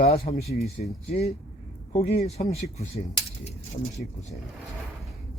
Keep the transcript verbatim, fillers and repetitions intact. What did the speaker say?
삼십이 센티미터, 폭이 삼십구 센티미터, 삼십구 센티미터.